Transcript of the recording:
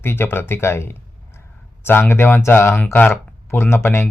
शक्तीचे प्रतीक आहे. चांगदेवांचा अहंकार पूर्णपणे.